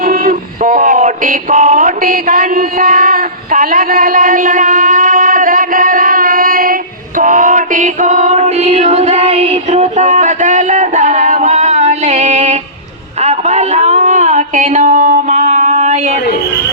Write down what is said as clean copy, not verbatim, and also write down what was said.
ಕೋಟಿ ಕೋಟಿ ಕಂಠ ಕಲಕಲ ನಿನಾದ ಕರಳೆ, ಕೋಟಿ ಕೋಟಿ ಹೃದಯ ಧೃತ ಬದಲ ದರವಾಳೆ ಅಪಲಾಕೆನೋ ಮಾಯೆ.